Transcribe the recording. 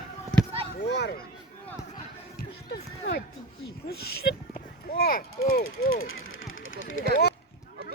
Здорово. Ну что хватит? Ну что? О, о, о.